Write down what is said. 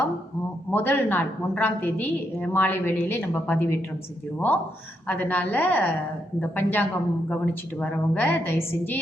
முதல் நாள் 1ஆம் தேதி மாலை வேளையிலே நம்ம பதிவேற்றம் செஞ்சிருவோம். அதனால் இந்த பஞ்சாங்கம் கவனிச்சிட்டு வரவங்க தயவு செஞ்சு.